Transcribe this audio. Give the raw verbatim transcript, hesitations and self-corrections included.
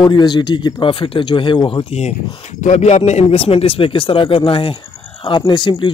U S D T की profit जो है वो होती है। तो अभी आपने इन्वेस्टमेंट इस पर किस तरह करना है, आपने सिंपली।